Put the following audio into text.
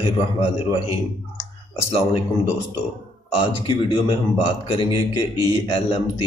बिस्मिल्लाहिर्रहमानिर्रहीम। अस्सलाम वालेकुम दोस्तों, आज की वीडियो में हम बात करेंगे कि ELM।